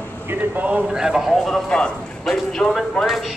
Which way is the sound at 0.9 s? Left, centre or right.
Centre.